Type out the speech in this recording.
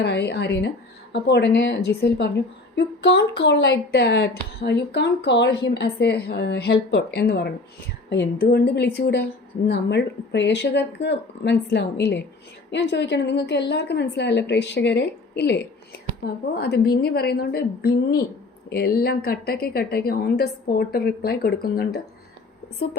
ആയി ആര്യന്. അപ്പോൾ ഉടനെ ജിസേൽ പറഞ്ഞു, "you can't call like that, you can't call him as a helper" എന്ന് പറഞ്ഞു. എന്തുകൊണ്ട് വിളിച്ചുകൂടാ? നമ്മൾ പ്രേക്ഷകർക്ക് മനസ്സിലാവും, ഇല്ലേ? ഞാൻ ചോദിക്കണം, നിങ്ങൾക്ക് എല്ലാവർക്കും മനസ്സിലാവില്ലേ പ്രേക്ഷകരെ, ഇല്ലേ? അപ്പോൾ അത് ബിന്നി പറയുന്നുണ്ട്. ബിന്നി എല്ലാം കട്ടാക്കി കട്ടാക്കി on the spot reply കൊടുക്കുന്നുണ്ട്. സൂപ്പർ.